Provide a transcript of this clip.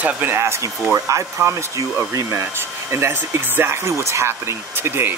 Have been asking for. I promised you a rematch, and that's exactly what's happening today.